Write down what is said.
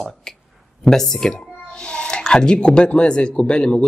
بس كده. هتجيب كوباية مية زي الكوباية اللي موجودة.